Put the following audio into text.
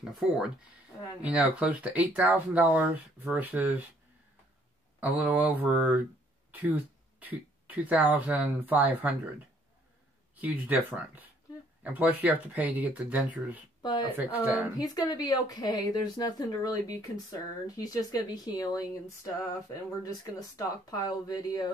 Can afford. You know, close to $8,000 versus a little over $2,500. Huge difference. Yeah. And plus you have to pay to get the dentures fixed in. He's going to be okay. There's nothing to really be concerned. He's just going to be healing and stuff, and we're just going to stockpile videos.